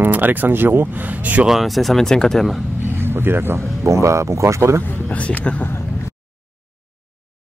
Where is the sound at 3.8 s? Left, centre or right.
Right.